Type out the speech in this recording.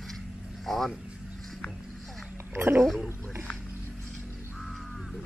ออน ทะลุ